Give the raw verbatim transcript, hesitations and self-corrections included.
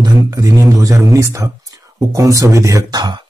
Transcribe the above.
अधिनियम दो हज़ार उन्नीस था वो कौन सा विधेयक था?